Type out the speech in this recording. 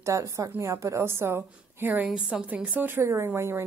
That fucked me up, but also hearing something so triggering when you're in